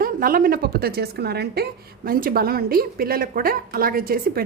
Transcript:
నల్ల మినపప్పుతో చేసుకున్నారంటే మంచి బలం అండి. పిల్లలకు కూడా అలాగే చేసి.